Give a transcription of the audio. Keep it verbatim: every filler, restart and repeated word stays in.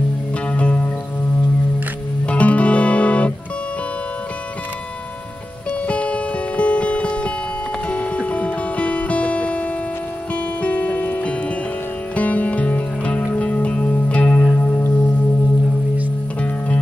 (no speech)